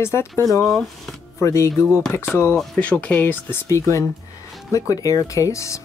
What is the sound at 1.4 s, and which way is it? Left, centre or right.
Speech, left.